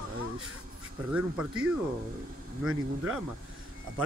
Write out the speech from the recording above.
Perder un partido no es ningún drama.